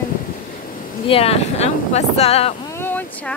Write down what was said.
Ya han pasado muchas